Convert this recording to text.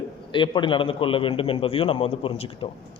எப்படி நடந்து கொள்ள வேண்டும் என்பதையும் நம்ம வந்து புரிஞ்சுக்கிட்டோம்.